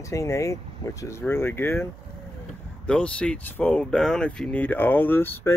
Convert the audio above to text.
19.8, which is really good. Those seats fold down if you need all this space.